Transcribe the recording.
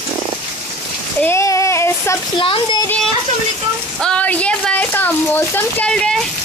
ये सब सलाम दे रहे हैं। और ये बाहर का मौसम चल रहा है।